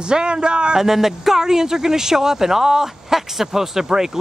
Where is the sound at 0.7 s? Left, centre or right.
Centre.